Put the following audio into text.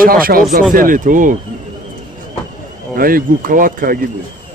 6 литр. Ай губковат каги буд.